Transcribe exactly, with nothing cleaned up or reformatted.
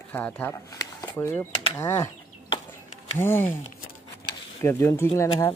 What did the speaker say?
ขาทับ ปึ๊บอ่า เฮ้ย เกือบโยนทิ้งแล้วนะครับ